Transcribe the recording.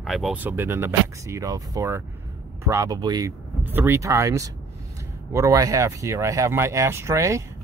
I've also been in the back seat of for probably 3 times. What do I have here? I have my ashtray.